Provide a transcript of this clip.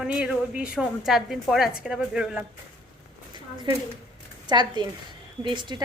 শনি, রবি, সোম, 4 দিন পর আজকের আবার বেরোলাম। 4 দিন বৃষ্টিটা।